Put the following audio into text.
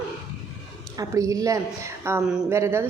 அப்படி இல்லை, வேறு ஏதாவது.